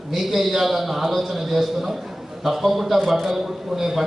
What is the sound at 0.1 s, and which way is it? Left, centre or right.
A man's voice, centre.